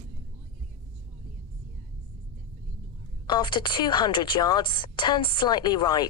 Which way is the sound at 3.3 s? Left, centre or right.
Centre.